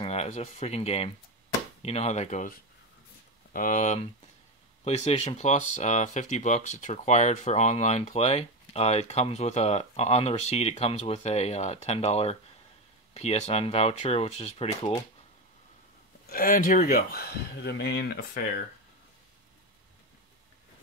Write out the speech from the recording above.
That is a freaking game. You know how that goes. PlayStation Plus, 50 bucks. It's required for online play. It comes with a, on the receipt, it comes with a $10 PSN voucher, which is pretty cool. And here we go, the main affair.